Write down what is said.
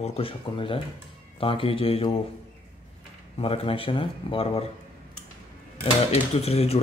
और कुछ आपको मिल जाए, ताकि ये जो हमारा कनेक्शन है बार बार एक दूसरे से जुड़े।